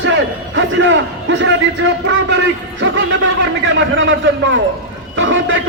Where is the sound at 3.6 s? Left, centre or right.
Right.